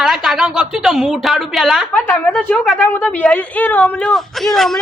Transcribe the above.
મારા કાકા કોક થયું તો હું ઉઠાડું પેલા. પણ તમે તો શું કરતા, હું તો બિયાઈ એ રોમલો એ રોમલો.